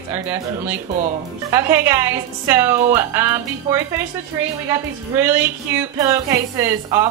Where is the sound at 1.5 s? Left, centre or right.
Centre.